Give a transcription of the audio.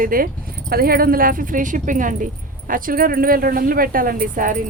ఇదే 1750 free shipping అండి. యాక్చువల్గా 2200 పెట్టాలండి ఈ శారీని.